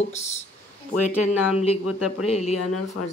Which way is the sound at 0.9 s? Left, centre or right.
Left.